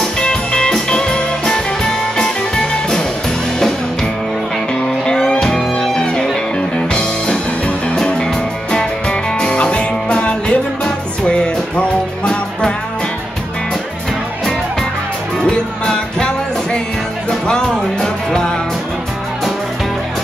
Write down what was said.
I made my living by the sweat upon my brow, with my callous hands upon the plow.